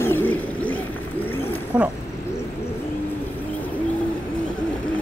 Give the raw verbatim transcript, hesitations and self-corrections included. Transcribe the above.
Kunoo.